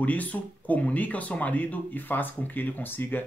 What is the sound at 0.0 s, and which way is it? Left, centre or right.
Speech, left.